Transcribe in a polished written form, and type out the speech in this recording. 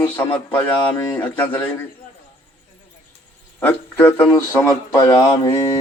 సమర్పయామి. అక్షంతలేంది అక్షతను సమర్పయామి.